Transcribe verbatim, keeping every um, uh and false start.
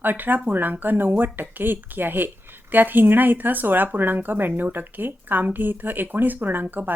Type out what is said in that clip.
अठरा पूर्णांक नव्वद टक्के इतकी आहे. त्यात हिंगणा इथं सोळा पूर्णांक ब्याण्णव टक्के, कामठी इथं एकोणीस पूर्णांक.